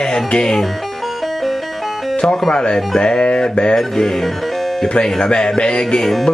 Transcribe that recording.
Bad game. Talk about a bad, bad game. You're playing a bad, bad game.